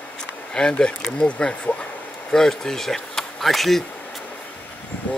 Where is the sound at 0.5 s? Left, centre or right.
Centre.